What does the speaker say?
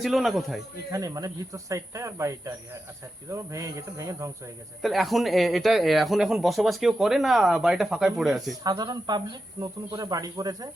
ছিল না কোথায়? এখানে মানে ভিতর সাইডটা আর বাড়িটা আর কি আছে আর কি, তো ভেঙে গেছে, ভেঙে ধ্বংস হয়ে গেছে। তাহলে এখন এটা এখন এখন বসবাস কেউ করে না বাড়িটা ফাঁকায় পড়ে আছে? সাধারণ পাবলিক নতুন করে বাড়ি করেছে।